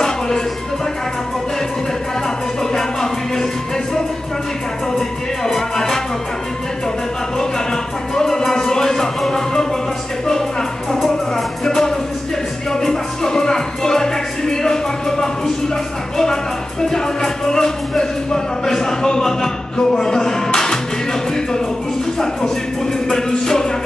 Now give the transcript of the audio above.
Δεν θα έκανα ποτέ μου τέτοια λάθη, έστω κι αν μ' άφηνες. Έστω κι αν είχα το δικαίωμα να κάνω κάτι τέτοιο, δεν θα το έκανα. Θα κόλωνα ζωές αυτών των ανθρώπων, θα σκεφτόμουν, θα πόναγα και μόνο στη σκέψη ότι θα σκότωνα. Τώρα 16 μηνός ακόμα που σουλά στα γόνατα. Παιδιά 10 χρονών που παίζουν μπάλα μες στα χώματα. Κόμματα. Είναι ο τρίτον ο Μπούς, Σαρκοζή, Πούτιν, Μπερλουσκόνι.